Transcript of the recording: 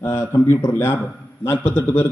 Computer lab, 48 പേർക്ക്.